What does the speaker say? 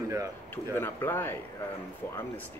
to even apply for amnesty.